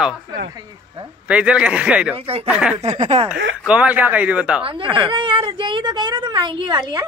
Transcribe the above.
फैजल क्या कह रहे हो? कोमल क्या कह रही बताओ? हम जो कह रहे हैं यार, यही तो कह रहे तो महंगी वाली है।